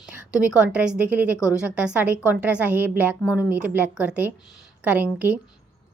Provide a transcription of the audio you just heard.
तुम्ही कॉन्ट्रास्ट देखील इथे करू शकता. साडी कॉन्ट्रास्ट आहे ब्लॅक, म्हणून मी इथे ब्लॅक करते, कारण की.